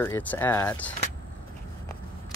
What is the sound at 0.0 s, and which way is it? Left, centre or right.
Speech, centre.